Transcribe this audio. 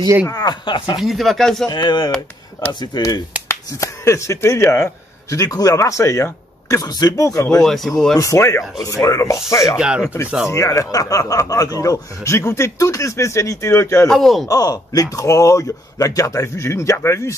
Bien. C'est fini tes vacances? Eh ouais. Ah, c'était bien, hein. J'ai découvert Marseille, hein. Qu'est-ce que c'est beau quand même. C'est beau, ouais, c'est beau, hein. Le soleil, hein. Le soleil de Marseille. Cigales, tout ça, cigales. Ouais, on est d'accord, on est d'accord. Dis donc, j'ai goûté toutes les spécialités locales. Ah bon? Oh, les drogues, la garde à vue, j'ai eu une garde à vue.